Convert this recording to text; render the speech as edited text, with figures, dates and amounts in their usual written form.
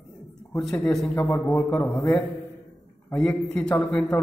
ખૂટશે તે સંખ્યા પર ગોળ કરો. હવે 1થી ચાલુ કરીને 3.